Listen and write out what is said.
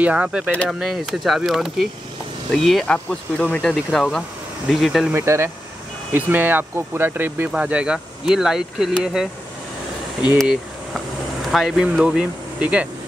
यहाँ पे पहले हमने इसे चाबी ऑन की तो ये आपको स्पीडोमीटर दिख रहा होगा, डिजिटल मीटर है, इसमें आपको पूरा ट्रिप भी आ जाएगा। ये लाइट के लिए है, ये high beam low beam, ठीक है।